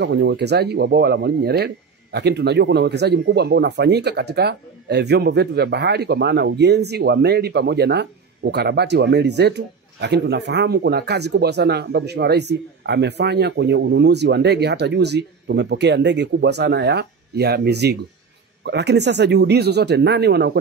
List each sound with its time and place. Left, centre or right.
0.0 s speech: right